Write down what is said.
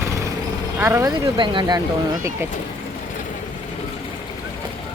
60 രൂപ എങ്ങാണ്ടാണ് തോന്നുന്നു ടിക്കറ്റ്.